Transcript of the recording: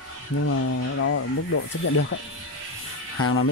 Nhưng mà nó ở mức độ chấp nhận được ấy. Hàng là.